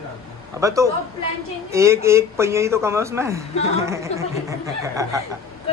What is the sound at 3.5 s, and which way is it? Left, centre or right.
Speech, centre.